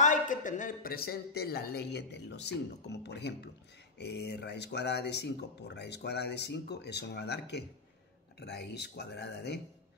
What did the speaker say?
Hay que tener presente las leyes de los signos, como por ejemplo, raíz cuadrada de 5 por raíz cuadrada de 5, eso me va a dar ¿qué? Raíz cuadrada de